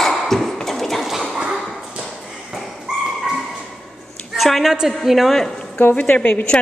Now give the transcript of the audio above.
Try not to, you know what? Go over there, baby. Try